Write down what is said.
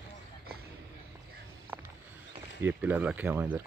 ये पिलर रखे हुए हैं इधर।